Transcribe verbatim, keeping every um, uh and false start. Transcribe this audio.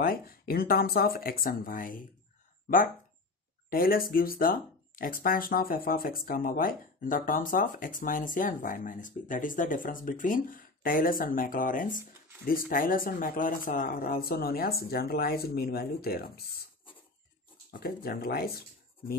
Y in terms of x and y. But Taylor's gives the expansion of f of x comma y in the terms of x minus a and y minus b. That is the difference between Taylor's and Maclaurin's. These Taylor's and Maclaurin's are also known as generalized mean value theorems. Okay, generalized mean.